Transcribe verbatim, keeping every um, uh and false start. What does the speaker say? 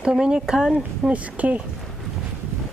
Dominican whiskey.